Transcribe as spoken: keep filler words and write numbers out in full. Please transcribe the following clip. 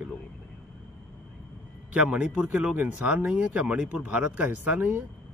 लोगों को। क्या मणिपुर के लोग इंसान नहीं है? क्या मणिपुर भारत का हिस्सा नहीं है?